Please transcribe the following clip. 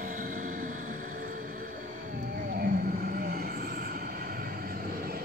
(no speech)